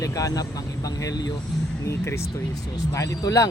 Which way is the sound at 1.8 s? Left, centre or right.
Left.